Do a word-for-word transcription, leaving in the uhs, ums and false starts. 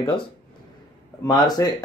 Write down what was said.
Because Marse.